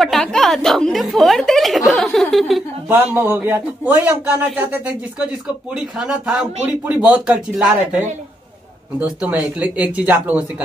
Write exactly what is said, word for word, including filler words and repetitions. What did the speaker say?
पटाखा तो हमने फोड़ दे। बम हो गया। तो वही हम कहना चाहते थे, जिसको जिसको पूरी खाना था, हम पूरी पूरी बहुत कल चिल्ला रहे थे। दोस्तों मैं एक, एक चीज आप लोगों से।